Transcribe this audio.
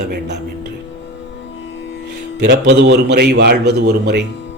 வேண்டாம் என்று. பிறப்பது ஒரு முறை, வாழ்வது ஒரு முறை.